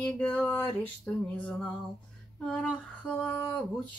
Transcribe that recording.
Не говори, что не знал. Нахлобучил.